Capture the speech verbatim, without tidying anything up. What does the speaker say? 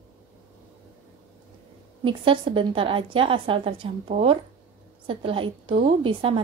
Mixer sebentar aja asal tercampur. Setelah itu bisa